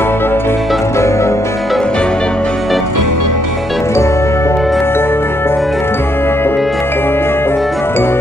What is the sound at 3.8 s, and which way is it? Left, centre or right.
Music, left.